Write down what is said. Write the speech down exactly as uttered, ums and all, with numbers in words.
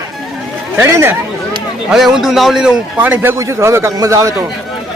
Ready ને? હવે ઊંધું નાવ લીધું, પાણી ભેગું છે, તો હવે કાંઈક મજા આવે તો.